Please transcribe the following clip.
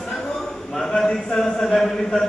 Maka tiksa na sa gamit.